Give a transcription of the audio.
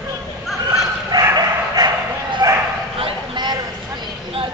Well, as a matter of speaking.